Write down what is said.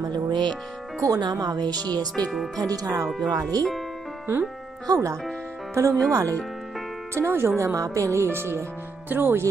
မလိုတဲ့ကို့အနားမှာပဲရှိတဲ့ space ကိုဖန်တီးထားတာကိုပြောတာလေ။ဟမ်ဟုတ်လား။ဘယ်လိုမျိုးပါလဲ။ကျွန်တော်ရုံးခန်းမှာအပင်လေးတွေရှိတယ်။သူတို့ကိုရေ